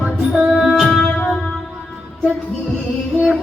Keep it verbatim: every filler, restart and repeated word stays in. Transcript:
ช้า จะขี่